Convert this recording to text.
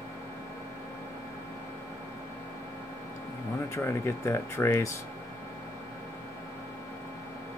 You want to try to get that trace.